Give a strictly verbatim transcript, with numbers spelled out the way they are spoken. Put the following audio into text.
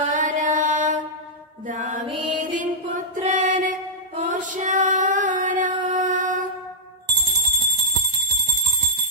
ദാവീദിൻ പുത്രന് ഓശാന.